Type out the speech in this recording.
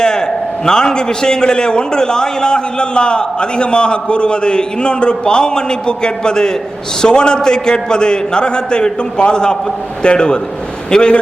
நான்கு விஷயங்களிலே ஒன்று லா இலாஹ இல்லல்லாஹ் அதிகமாக கூறுவது, இன்னொன்று பாவ மன்னிப்பு கேட்பது, சுவனத்தை கேட்பது, நரகத்தை விட்டும் பாதுகாப்பு தேடுவது. இவைகள்.